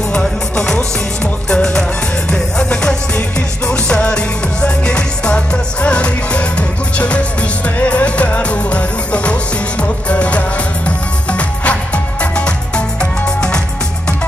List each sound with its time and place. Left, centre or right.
0.1 s music: centre